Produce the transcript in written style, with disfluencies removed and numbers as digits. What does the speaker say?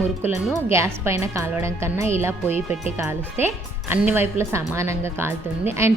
మురుకులను gas పైన కాలవడం కన్నా ఇలా పొయ్యి పెట్టి కాలుస్తే అన్ని వైపులా సమానంగా కాలుతుంది అండ్.